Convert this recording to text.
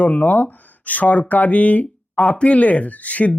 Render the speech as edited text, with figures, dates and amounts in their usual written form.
জন্য সরকারি আপিলের।